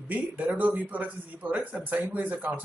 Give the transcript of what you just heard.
B. Derivative of e power x is e power x and sin y is a constant.